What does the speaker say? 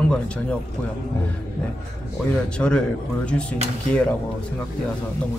거는 전혀 없고요. 네, 오히려 저를 보여줄 수 있는 기회라고 생각되어서 너무.